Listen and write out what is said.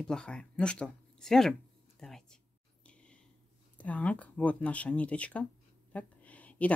Неплохая. Ну что, свяжем? Давайте. Так, вот наша ниточка. Так. Итак.